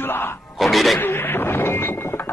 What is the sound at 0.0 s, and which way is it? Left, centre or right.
Music, left.